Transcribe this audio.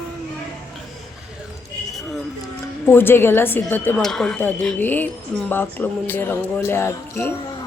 ಪೂಜೆಗೆಲ್ಲ ಸಿದ್ಧತೆ ಮಾಡ್ಕೊಳ್ತಾ ಇದ್ದೀವಿ. ಬಾಗ್ಲು ಮುಂದೆ ರಂಗೋಲಿ ಹಾಕಿ.